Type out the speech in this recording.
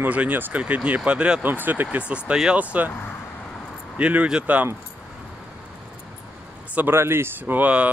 Уже несколько дней подряд он все-таки состоялся, и люди там собрались в